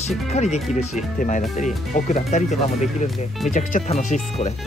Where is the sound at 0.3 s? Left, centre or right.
Left.